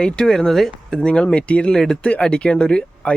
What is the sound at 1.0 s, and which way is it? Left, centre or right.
Speech, centre.